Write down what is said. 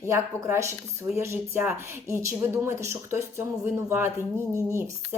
Як покращити своє життя, і чи ви думаєте, що хтось в цьому винуватий? Ні, ні, ні, все.